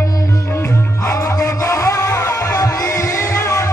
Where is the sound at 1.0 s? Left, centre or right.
Left.